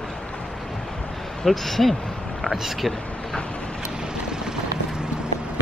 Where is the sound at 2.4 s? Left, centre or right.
Centre.